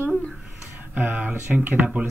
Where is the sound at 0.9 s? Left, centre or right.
Right.